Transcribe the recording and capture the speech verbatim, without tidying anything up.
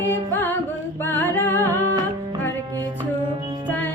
পাগল পারা, আর কিছু।